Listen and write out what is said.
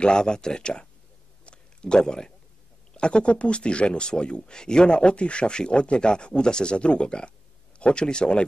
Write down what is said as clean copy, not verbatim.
Glava treća. Govore. Ako ko pusti ženu svoju i ona otišavši od njega uda se za drugoga, hoće li se onaj